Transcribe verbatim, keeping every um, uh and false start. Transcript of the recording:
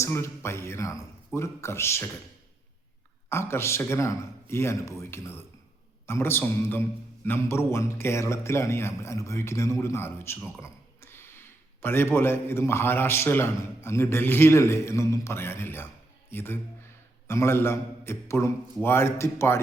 ഒരു പയ്യനാണ്, ഒരു കർഷകൻ. ആ കർഷകനാണ് ഈ അനുഭവിക്കുന്നത്. നമ്മുടെ സ്വന്തം നമ്പർ വൺ കേരളത്തിലാണ് ഈ അനു- അനുഭവിക്കുന്നതെന്ന് കൂടി ഒന്ന് ആലോചിച്ച് നോക്കണം. പഴയ പോലെ ഇത് മഹാരാഷ്ട്രയിലാണ്, അങ്ങ് ഡൽഹിയിലല്ലേ എന്നൊന്നും പറയാനില്ല. ഇത് നമ്മളെല്ലാം എപ്പോഴും വാഴ്ത്തിപ്പാടി.